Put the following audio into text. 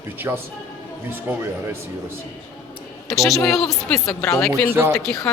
Під час військової агресії Росії. Так що ж ви його в список брали, як він був такий.